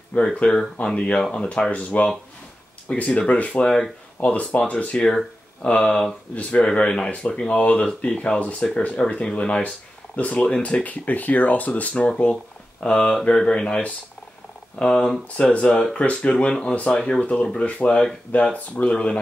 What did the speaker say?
Very clear on the tires as well. You can see the British flag, all the sponsors here. Just very, very nice looking. All the decals, the stickers, everything's really nice. This little intake here, also the snorkel, very, very nice. Says Chris Goodwin on the side here with the little British flag. That's really, really nice.